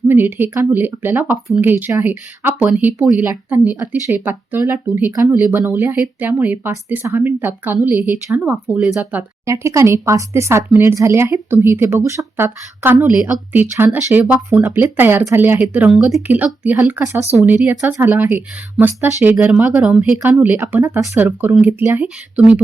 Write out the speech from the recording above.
Minute हे कानुले आपल्याला वाफवून घ्यायचे आहे. आपण ही पोळी लाटताना अतिशय पातळ लाटून हे कानुले बनवले आहेत, त्यामुळे 5 ते 6 मिनिटात कानुले हे छान वाफवले जातात. या ठिकाणी 5 ते 7 मिनिट झाले आहेत. तुम्ही इथे बघू शकतात, कानुले अगदी छान असे वाफून आपले तयार झाले आहेत. रंग देखील अगदी हलकासा सोनेरी याचा झाला आहे. मस्त असे गरमागरम हे कानुले आपण आता सर्व करून घेतले आहे. तुम्ही.